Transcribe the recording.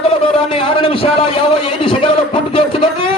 దూరాన్ని 6 నిమిషాల 55 సెకండ్లు పూర్తి చేసుకుని.